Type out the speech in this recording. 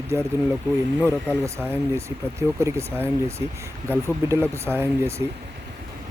విద్యార్థినులకు ఎన్నో రకాలుగా సాయం చేసి, ప్రతి ఒక్కరికి సాయం చేసి, గల్ఫ్ బిడ్డలకు సాయం చేసి.